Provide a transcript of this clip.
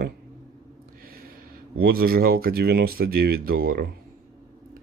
Вот зажигалка 99 долларов.